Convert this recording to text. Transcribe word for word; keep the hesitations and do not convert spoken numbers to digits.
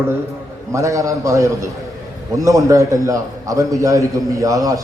മല കയറാൻ പറയരുത്. ഒന്നുമുണ്ടായിട്ടല്ല, അവൻ വിചാരിക്കും ഈ ആകാശം.